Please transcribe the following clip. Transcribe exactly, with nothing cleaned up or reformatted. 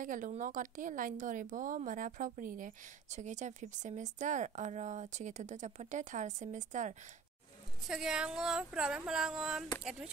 Ke lungno kati line doribo mara propni re chege cha fifth semester aro chege thodo cha phote third semester. Chege ango problem halango admission.